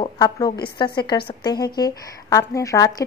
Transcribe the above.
आप लोग इस तरह से कर सकते हैं कि आपने रात के।